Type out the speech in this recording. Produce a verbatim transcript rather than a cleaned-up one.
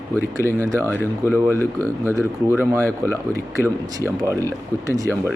ഒരിക്കലും ഇങ്ങനത്തെ അരുംകൊല പോലെ ഇങ്ങനത്തെ ഒരു ക്രൂരമായ കൊല ഒരിക്കലും ചെയ്യാൻ പാടില്ല, കുറ്റം ചെയ്യാൻ പാടില്ല.